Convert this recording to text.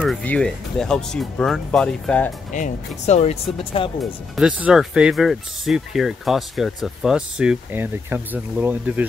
Review it. That helps you burn body fat and accelerates the metabolism. This is our favorite soup here at Costco. It's a pho soup and it comes in little individual